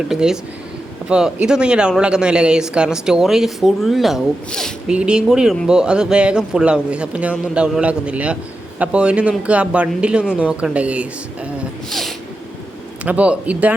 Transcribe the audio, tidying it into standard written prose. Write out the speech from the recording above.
കിട്ടും ഗൈസ്. അപ്പോൾ ഇതൊന്നും ഞാൻ ഡൗൺലോഡ് ആക്കുന്നില്ല ഗൈസ്, കാരണം സ്റ്റോറേജ് ഫുള്ളാവും. വീഡിയോയും കൂടി ഇടുമ്പോൾ അത് വേഗം ഫുള്ളാവും ഗൈസ്. അപ്പോൾ ഞാൻ ഒന്നും ഡൗൺലോഡ് ആക്കുന്നില്ല. അപ്പോൾ ഇനി നമുക്ക് ആ ബണ്ടിലൊന്ന് നോക്കണ്ടേ ഗൈസ്. അപ്പോൾ ഇതാണ്.